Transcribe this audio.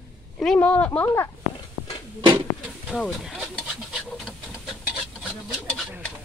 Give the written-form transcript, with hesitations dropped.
Ini mau nggak? Oh, udah.